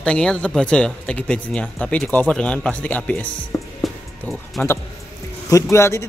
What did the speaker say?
Tangkinya tetap baja ya, tangki bensinnya, tapi di cover dengan plastik ABS. Tuh, mantap. Build quality.